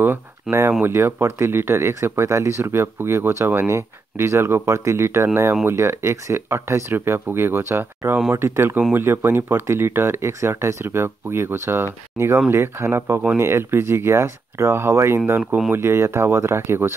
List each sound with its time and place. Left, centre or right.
0.0 s speech: right